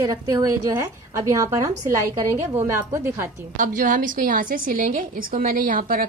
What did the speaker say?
रखते हुए जो है अब यहाँ पर हम सिलाई करेंगे, वो मैं आपको दिखाती हूँ। अब जो है हम इसको यहाँ से सिलेंगे। इसको मैंने यहाँ पर।